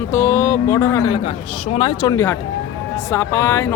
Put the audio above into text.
তো বর্ডার হাট এলাকা, সোনাই চণ্ডীহাট, চাঁপাই।